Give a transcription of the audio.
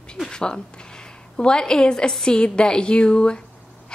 Beautiful. What is a seed that you